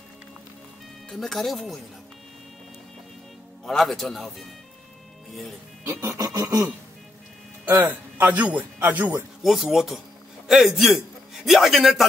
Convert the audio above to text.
Kẹ me ka rhe vuẹ uwevwi na. Ọ ra vwẹ tiọna ovie mẹ. Mi yere. Ajuwẹ, Ajuwẹ, wo su wọ otọ. E die, die a ghene ta?